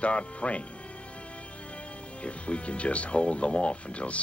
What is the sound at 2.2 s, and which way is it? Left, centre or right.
Speech, left.